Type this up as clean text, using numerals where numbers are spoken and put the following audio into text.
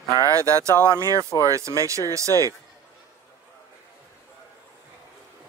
All right, that's all I'm here for, is to make sure you're safe.